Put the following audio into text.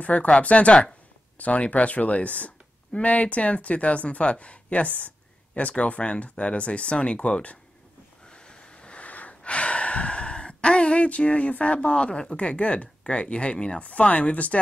For a crop sensor. Sony press release. May 10th, 2005. Yes, yes, girlfriend, that is a Sony quote. I hate you, you fat bald. Okay, good. Great, you hate me now. Fine, we've established.